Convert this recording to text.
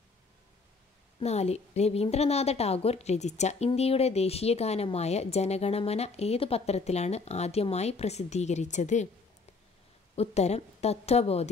4. രവീന്ദ്രനാഥ ടാഗോർ രചിച്ച ഇന്ത്യയുടെ ദേശീയഗാനമായ ജനഗണമന ഏത് പത്രത്തിലാണ് ആദ്യമായി പ്രസിദ്ധീകരിച്ചത്? ഉത്തരം തത്വബോധിനി.